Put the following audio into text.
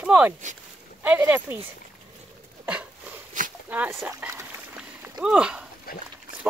Come on, out of there, please. That's it. Oh.